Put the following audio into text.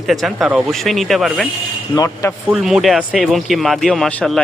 নিতে চান তারা অবশ্যই নিতে পারবেন। নটটা ফুল মুডে আছে এবং কি মাদিও মাশাআল্লাহ।